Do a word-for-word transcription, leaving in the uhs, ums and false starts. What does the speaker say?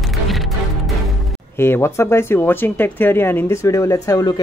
Hey, what's up guys, you're watching Tech Theory, and in this video let's have a look